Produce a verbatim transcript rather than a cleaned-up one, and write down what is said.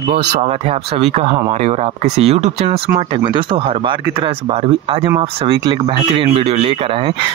बहुत स्वागत है आप सभी का हमारे और आपके से YouTube channel smart take में। दोस्तों हर बार की तरह इस बार भी आज हम आप सभी के लिए एक बेहतरीन वीडियो लेकर आए हैं।